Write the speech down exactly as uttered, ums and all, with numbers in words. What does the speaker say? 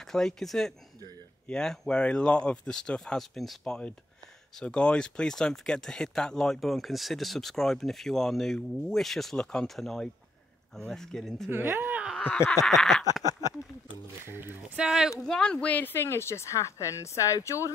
Lake, is it? Yeah, yeah. Yeah, where a lot of the stuff has been spotted. So guys, please don't forget to hit that like button, consider subscribing if you are new. Wish us luck on tonight, and let's get into it. Another thing you So one weird thing has just happened. So Jordan